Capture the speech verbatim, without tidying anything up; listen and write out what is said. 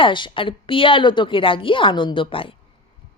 আর পিয়ালও তোকে রাগিয়ে আনন্দ পায়।